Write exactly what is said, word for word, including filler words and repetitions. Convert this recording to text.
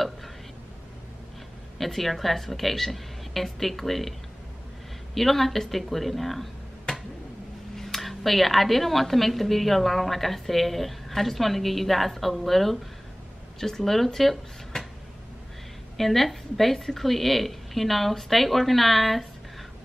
Into your classification and stick with it. You don't have to stick with it now. But yeah, I didn't want to make the video long, like I said. I just want to give you guys a little, just little tips. And that's basically it. You know, stay organized.